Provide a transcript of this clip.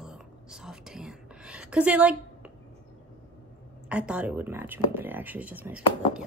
Soft tan. Because it like, I thought it would match me, but it actually just makes me look yellow.